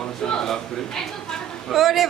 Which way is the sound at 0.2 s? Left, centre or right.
Centre.